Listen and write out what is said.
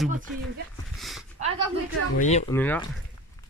Vous voyez, on est là.